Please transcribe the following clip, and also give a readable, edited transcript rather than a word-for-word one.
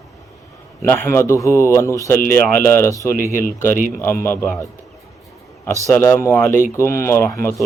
নাহমাদুহু ওয়া নুসাল্লি আলা রাসূলিহিল কারীম, আম্মা বা'দ। আসসালামু আলাইকুম ওয়া।